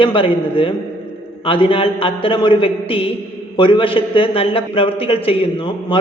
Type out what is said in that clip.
പറയുന്നത്, അതിനാൽ അത്തരമൊരു വ്യക്തി ഒരു വശത്ത് നല്ല പ്രവൃത്തികൾ ചെയ്യുന്നു,